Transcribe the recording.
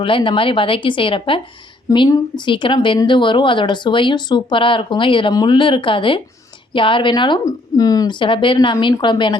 இந்த மாதிரி வதக்கி செய்கிறப்ப மீன் சீக்கிரம் வெந்து வரும். அதோடய சுவையும் சூப்பராக இருக்குங்க. இதில் முள் இருக்காது. யார் வேணாலும், சில பேர் நான் மீன் குழம்பு எனக்கு.